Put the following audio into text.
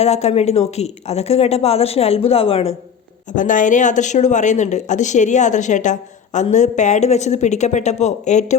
ഇല്ലാതാക്കാൻ വേണ്ടി നോക്കി. അതൊക്കെ കേട്ടപ്പോൾ ആദർശിന് അത്ഭുതമാവുകയാണ്. അപ്പം നയനെ ആദർശിനോട് പറയുന്നുണ്ട്, അത് ശരിയാ ആദർശേട്ടാ, അന്ന് പാഡ് വെച്ചത് പിടിക്കപ്പെട്ടപ്പോൾ ഏറ്റവും